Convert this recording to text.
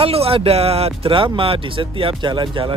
Lalu ada drama di setiap jalan-jalan.